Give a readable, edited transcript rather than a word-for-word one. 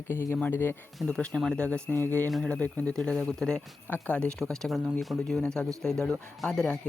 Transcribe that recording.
ಹೀಗೆ ಮಾಡಿದೆ ಎಂದು ಪ್ರಶ್ನೆ ಮಾಡಿದಾಗ ಸ್ನೇಹಗೆ ಏನು ಹೇಳಬೇಕು ಎಂದು ತಿಳಿಯದಾಗುತ್ತದೆ. ಅಕ್ಕ ಅದೆಷ್ಟೋ ಕಷ್ಟಗಳನ್ನು ನುಂಗಿಕೊಂಡು ಜೀವನ ಸಾಗಿಸುತ್ತಾ ಇದ್ದಳು. ಆದರೆ ಆಕೆ.